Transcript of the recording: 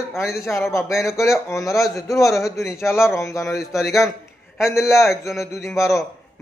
Añí de añárar baf báiyain ókkole, onora zeddúr faro héddur incállah Romzanor iftarigán héndilla ekzone dui din faro.